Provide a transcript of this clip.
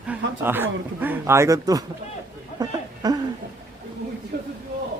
한참 동안 그렇게 보고. 아, 이것도.